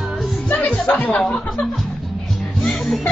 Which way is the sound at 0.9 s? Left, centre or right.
Left.